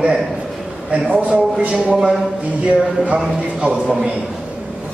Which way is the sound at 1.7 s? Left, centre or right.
Centre.